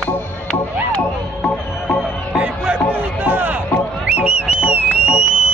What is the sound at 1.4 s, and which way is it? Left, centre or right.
Music, centre.